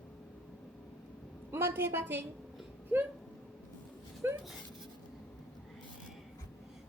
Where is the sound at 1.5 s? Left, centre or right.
Right.